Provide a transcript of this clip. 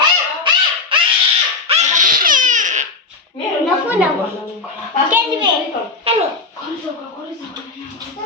কে দিবে? আমি।